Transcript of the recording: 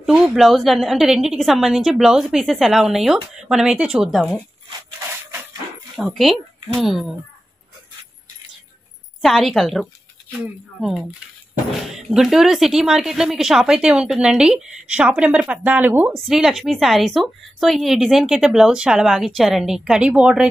Two blouse అంటే రెండింటికి సంబంధించి బ్లౌజ్ పీసెస్ ఎలా ఉన్నాయో మనమైతే చూద్దాము. Okay, sari colour. Guntur city మార్కెట్లో మీకు షాప్ అయితే ఉంటుందండి. Shop number 14, Sri Lakshmi saris. So ఈ డిజైన్కి అయితే బ్లౌజ్ చాలా బాగా ఇచ్చారండి. కడి బార్డర్.